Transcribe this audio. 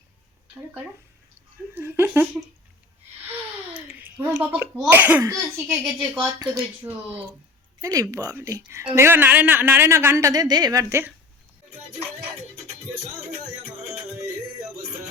করো করো। আমার বাবা কত শিখে গেছে, কত কিছু। আরে বাবলি, দেখো নাড়ে না নাড়ে না গানটা দে দে এবার দে।